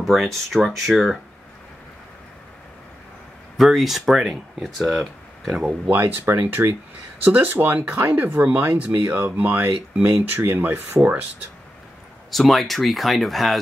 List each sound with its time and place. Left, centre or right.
0.0 s speech: centre
3.5 s speech: centre
5.9 s speech: right
12.3 s speech: centre